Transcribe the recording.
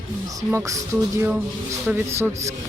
Max Studio 100%